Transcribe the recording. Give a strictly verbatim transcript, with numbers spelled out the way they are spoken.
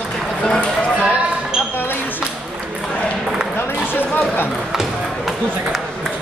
Tego, co on chce, a dalej już jest, dalej już jest walka. No.